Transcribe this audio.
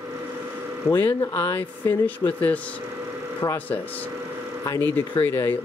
When I finish with this process, I need to create a